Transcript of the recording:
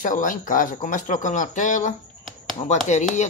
Celular em casa. Começa trocando a tela, uma bateria.